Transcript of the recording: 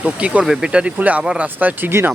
তো কি করবে, ব্যাটারি খুলে আবার রাস্তায় ঠিকই।